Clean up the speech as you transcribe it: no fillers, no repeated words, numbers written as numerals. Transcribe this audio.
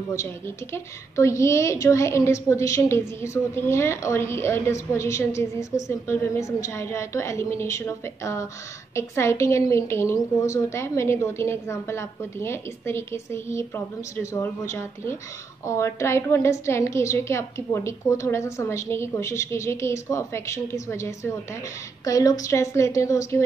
हो जाएगी, ठीक है। तो ये जो है इंडिस्पोजिशन डिजीज़ होती हैं और ये इंडिस्पोजिशन डिजीज़ को सिंपल वे में समझाया जाए तो elimination of exciting and maintaining cause होता है। मैंने 2-3 एग्जांपल आपको दिए हैं, इस तरीके से ही ये प्रॉब्लम्स रिजॉल्व हो जाती हैं। और try to understand कीजिए कि आपकी बॉडी को थोड़ा सा समझने की कोशिश कीजिए कि इसको अफेक्शन किस वजह से होता है। कई लोग स्ट्रेस लेते हैं तो उसकी